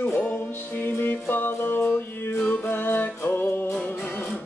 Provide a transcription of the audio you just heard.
Won't see me follow you back home.